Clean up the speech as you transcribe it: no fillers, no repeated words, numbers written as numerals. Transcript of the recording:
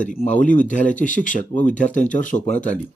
माऊली विद्यालयाचे शिक्षक व विद्यार्थ्यांच्यावर सोपवण्यात आली.